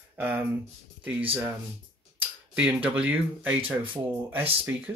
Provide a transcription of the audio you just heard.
These B&W 804S speakers.